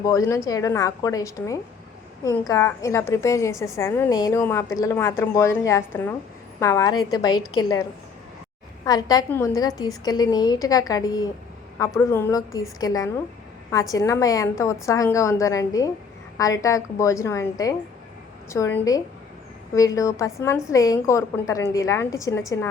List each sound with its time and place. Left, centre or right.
0.0 s a woman's voice: centre